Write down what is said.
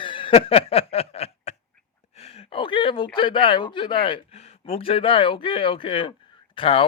โอเค มุกใช้ได้ มุกใช้ได้ มุกใช้ได้ โอเค โอเค ขาว